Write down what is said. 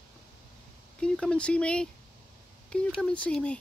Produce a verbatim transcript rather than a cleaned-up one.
Can you come and see me? Can you come and see me?